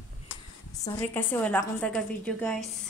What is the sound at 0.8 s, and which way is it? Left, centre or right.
A woman's voice, centre.